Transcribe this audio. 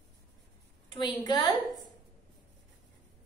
Twinkles.